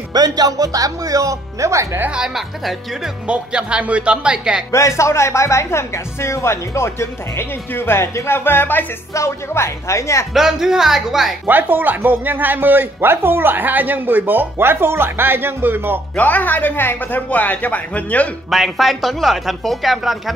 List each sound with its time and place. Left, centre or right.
1.2 s speech: right
2.0 s speech: centre
2.3 s speech: centre
3.3 s speech: right
4.7 s speech: left
8.5 s speech: left
9.1 s speech: left
10.3 s speech: centre
11.4 s speech: right
16.2 s speech: left
18.5 s speech: centre